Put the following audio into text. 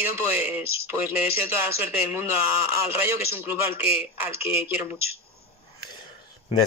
Pues le deseo toda la suerte del mundo al Rayo, que es un club al que quiero mucho.